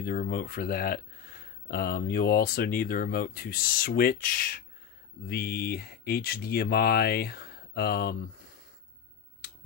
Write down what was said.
The remote for that. You'll also need the remote to switch the HDMI.